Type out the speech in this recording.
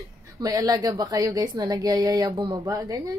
May alaga ba kayo guys na nagyayaya bumaba? Ganyan.